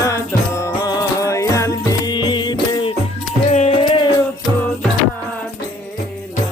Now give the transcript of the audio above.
দয়াল বিনে কেউ তো জানে না।